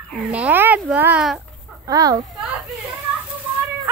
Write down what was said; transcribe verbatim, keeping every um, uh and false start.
Never. Oh. Stop it. Turn off the water.